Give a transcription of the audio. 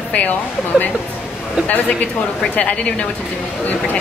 Fail moment. That was like a total pretend. I didn't even know what to do. We pretend.